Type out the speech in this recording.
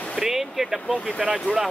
Train के डब्बों की तरह जुड़ा।